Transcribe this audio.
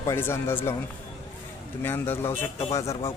पाडीचा अंदाज लावून तुम्ही अंदाज लावू शकता बाजारभाव.